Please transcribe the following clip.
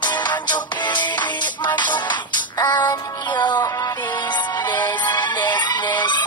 Mind your business. Mind your business. Ness, ness, ness.